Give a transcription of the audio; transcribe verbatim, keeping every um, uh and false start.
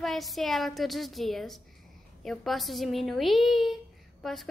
Vai ser ela todos os dias. Eu posso diminuir, posso